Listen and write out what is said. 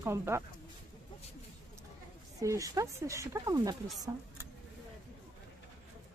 En bas. Je sais pas comment on appelle ça.